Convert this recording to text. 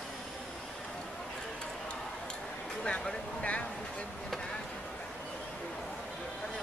Chú vàng có đấy cũng đá, em đá.